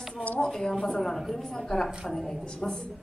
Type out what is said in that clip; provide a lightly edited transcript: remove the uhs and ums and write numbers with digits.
質問を、アンバサダーのくるみさんからお願いいたします。